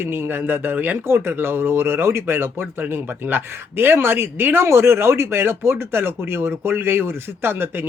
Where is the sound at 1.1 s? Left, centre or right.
Right.